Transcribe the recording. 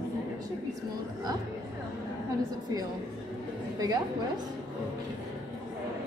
It should be smaller. How does it feel? Bigger? Worse?